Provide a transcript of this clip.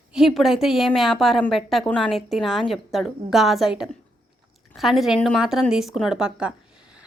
ఇప్పుడైతే ఏం వ్యాపారం పెట్టకు నా నెత్తినా అని చెప్తాడు గాజు ఐటమ్. కానీ రెండు మాత్రం తీసుకున్నాడు పక్క.